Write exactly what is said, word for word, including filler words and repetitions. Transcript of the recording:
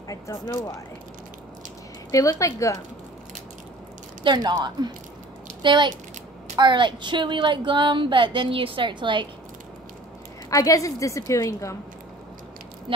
I don't know why. They look like gum. They're not. They like are like chewy like gum, but then you start to like... I guess it's disappearing gum.